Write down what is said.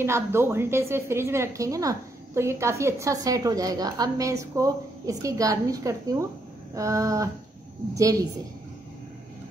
आप 2 घंटे से फ्रिज में रखेंगे ना तो ये काफ़ी अच्छा सेट हो जाएगा। अब मैं इसको इसकी गार्निश करती हूँ जेली से।